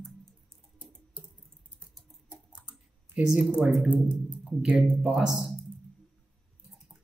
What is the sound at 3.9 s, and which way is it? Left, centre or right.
Speech, centre.